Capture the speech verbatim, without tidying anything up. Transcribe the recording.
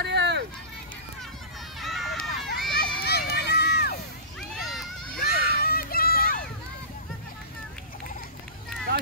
Dia.